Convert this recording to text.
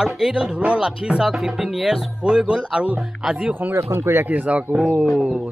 আৰু এইডাল ঢোলৰ লাঠি চাওক, 15 ইয়াৰ্ছ হৈ গ'ল আৰু আজিও সংৰক্ষণ কৰি ৰাখিছে চাওক। অ'।